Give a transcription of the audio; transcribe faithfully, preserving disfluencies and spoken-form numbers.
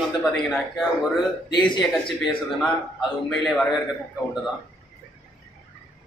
வந்து பார்த்தீங்கன்னாக்கா ஒரு தேசிய கட்சி பேசுதுன்னா அது உண்மையிலே வரவேற்கத்தக்க ஒன்று தான்.